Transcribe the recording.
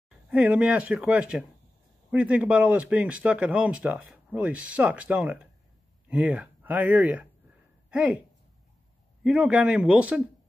Hey, let me ask you a question. What do you think about all this being stuck at home stuff? Really sucks, don't it? Yeah, I hear you. Hey, you know a guy named Wilson?